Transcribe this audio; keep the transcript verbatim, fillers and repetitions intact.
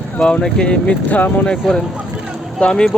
বা অনেকে মিথ্যা মনে করেন। তো আমি।